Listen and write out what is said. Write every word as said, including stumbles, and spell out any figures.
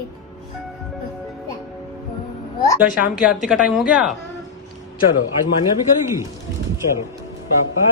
क्या शाम की आरती का टाइम हो गया? चलो आज मान्या भी करेगी। चलो पापा।